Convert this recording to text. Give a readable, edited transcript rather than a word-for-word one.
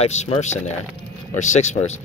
Smurfs in there, or 6 Smurfs.